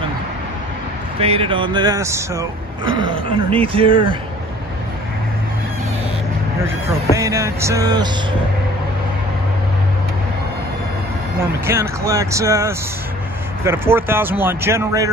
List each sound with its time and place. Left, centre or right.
1.2 s speech: right
7.2 s speech: centre
11.6 s speech: centre